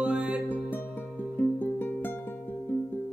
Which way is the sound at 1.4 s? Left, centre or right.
Left.